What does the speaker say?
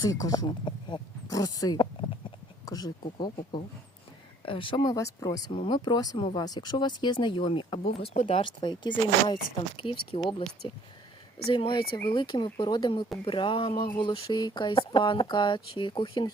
Кажу. Проси. Кажи ку-ку-ку-ку. Що ми вас просимо? Ми просимо вас, якщо у вас є знайомі або господарства, які займаються там в Київській області, займаються великими породами брама, голошийка, іспанка чи кохін.